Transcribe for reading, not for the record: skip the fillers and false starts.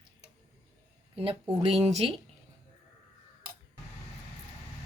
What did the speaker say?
പിന്നെ പുളിയിഞ്ചി.